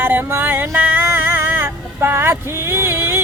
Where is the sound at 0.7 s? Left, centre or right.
Right.